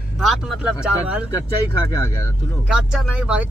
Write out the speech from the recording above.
भात मतलब चावल। कच्चा ही खा के आ गया था तू लोग। कच्चा नहीं भाई।